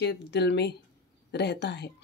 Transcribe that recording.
दिल में रहता है।